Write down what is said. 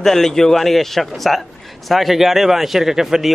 La joogo aniga saaka gaari baan shirka ka fadhiyo.